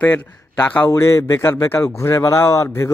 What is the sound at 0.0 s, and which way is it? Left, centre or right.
A man's voice, left.